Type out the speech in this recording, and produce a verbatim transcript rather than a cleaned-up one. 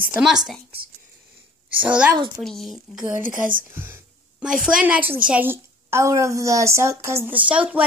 The Mustangs. So that was pretty good because my friend actually said he, out of the South, because the Southwest.